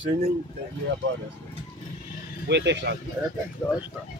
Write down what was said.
Sei nem aparece. Foi testado, né? É testagem, cara.